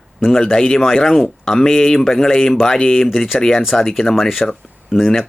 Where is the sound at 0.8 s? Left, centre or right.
Centre.